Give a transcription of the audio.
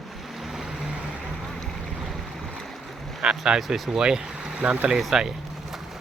หาดทรายสวยๆ น้ำทะเลใส